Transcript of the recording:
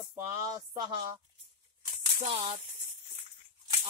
5, 6, 7.